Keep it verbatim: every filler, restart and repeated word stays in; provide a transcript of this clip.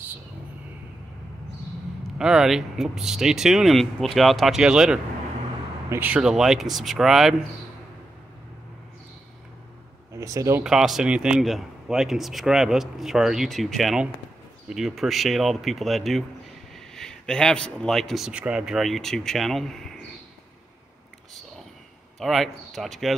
So, alrighty, stay tuned, and we'll talk to you guys later. Make sure to like and subscribe. Like I said, don't cost anything to like and subscribe us to our YouTube channel. We do appreciate all the people that do. They have liked and subscribed to our YouTube channel. So, all right, talk to you guys.